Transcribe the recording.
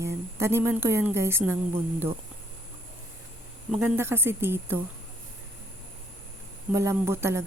Yan. Taniman ko yan guys ng bundok. Maganda kasi dito. Malambot talaga.